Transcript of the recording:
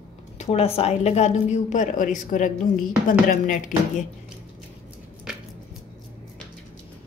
थोड़ा सा ऑयल लगा दूंगी ऊपर और इसको रख दूंगी 15 मिनट के लिए।